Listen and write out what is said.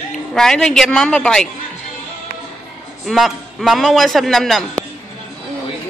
Rylan, give Mama a bite. Mama wants some num num.